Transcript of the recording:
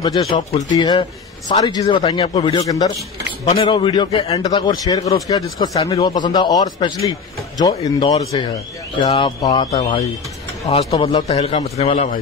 बजे शॉप खुलती है, सारी चीजें बताएंगे आपको वीडियो के अंदर। बने रहो वीडियो के एंड तक और शेयर करो उसके जिसको सैंडविच बहुत पसंद है और स्पेशली जो इंदौर से है। क्या बात है भाई, आज तो मतलब तहलका मचने वाला भाई।